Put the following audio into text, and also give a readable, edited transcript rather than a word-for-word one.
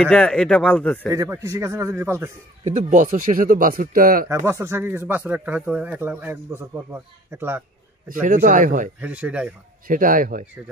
এটা পালতেছে, এটা কৃষিকাজের কাছে পালতেছি। কিন্তু বছর শেষে তো বাছুরটা, হ্যাঁ বছর শেষে কিছু বাছুর একটা হয়তো 1 লাখ, এক বছর পর পর 1 লাখ, সেটা তো আয় হয়। সেটাই হয়, সেটা আয় হয়।